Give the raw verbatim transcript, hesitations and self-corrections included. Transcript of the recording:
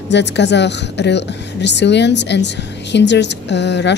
That's Kazakh resilience and hinders uh,